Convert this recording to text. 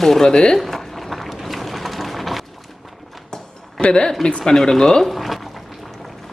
போடுறது. இப்போ இதை மிக்ஸ் பண்ணி விடுங்க.